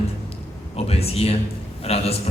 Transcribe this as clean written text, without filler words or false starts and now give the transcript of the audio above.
ОБСЄ, Рада з